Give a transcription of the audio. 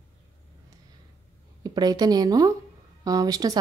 ఇప్పుడైతే నేను విష్ణు.